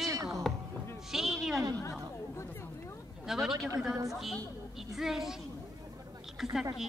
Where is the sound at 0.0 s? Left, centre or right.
Right.